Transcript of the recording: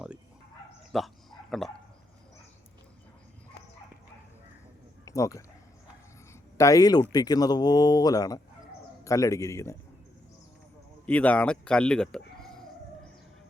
മതി. ഇതാ കണ്ടോ, നോക്ക്, ടൈൽ ഒട്ടിക്കുന്നത് പോലാണ് കല്ലടിക്കിരിക്കുന്നത്. ഇതാണ് കല്ലുകെട്ട്.